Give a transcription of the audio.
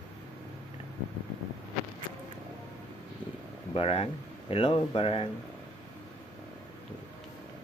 Barang. Hello, Barang.